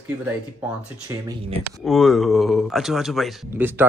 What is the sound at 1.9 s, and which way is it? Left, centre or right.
Speech, centre.